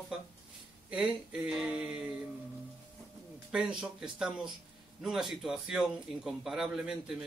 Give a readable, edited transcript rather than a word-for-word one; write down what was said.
E penso que estamos nunha situación incomparablemente.